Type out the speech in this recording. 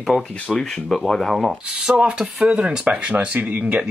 Bulky solution, but why the hell not? So after further inspection, I see that you can get